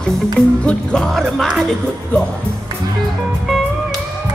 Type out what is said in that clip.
Good God Almighty, good God.